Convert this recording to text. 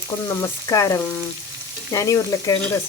നമസ്കാരം. ഞാൻ ഈ ഉരുളക്കിഴങ്ങ്.